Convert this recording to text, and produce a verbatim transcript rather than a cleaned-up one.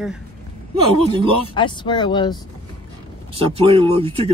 No, it wasn't love. I swear it was. Stop playing, love. You took it.